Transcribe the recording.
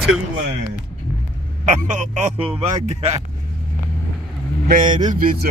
Two lines. Oh my God. Man, this bitch.